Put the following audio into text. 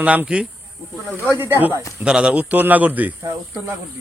নাম কি? দাঁড়া দাঁড়া, উত্তর নাগরদি। হ্যাঁ, উত্তর নাগরদি।